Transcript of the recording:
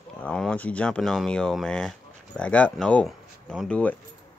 I don't want you jumping on me, old man. Back up. No, don't do it.